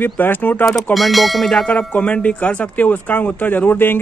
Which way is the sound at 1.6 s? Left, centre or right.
Left.